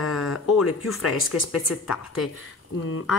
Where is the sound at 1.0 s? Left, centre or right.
Left.